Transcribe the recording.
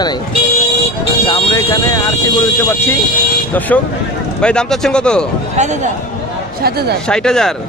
নাই। আচ্ছা, আমরা এখানে আর কি গরু দেখতে পাচ্ছি দর্শক। ভাই দাম চাচ্ছেন কত? 60,000। 60,000।